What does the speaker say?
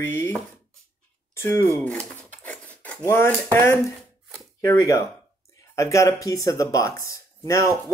3, 2, 1, and here we go. I've got a piece of the box. Now,